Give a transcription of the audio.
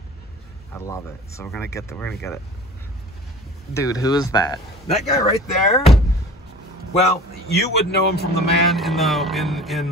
I love it. So we're gonna get it. Dude, who is that? That guy right there. Well, you would know him from the man in